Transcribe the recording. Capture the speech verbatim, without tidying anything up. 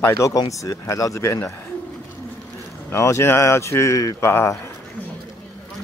百多公尺来到这边了，然后现在要去把。